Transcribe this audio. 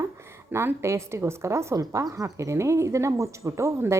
ನಾನು ಟೇಸ್ಟಿಗೋಸ್ಕರ ಸ್ವಲ್ಪ ಹಾಕಿದ್ದೀನಿ. ಇದನ್ನು ಮುಚ್ಚಿಬಿಟ್ಟು ಒಂದು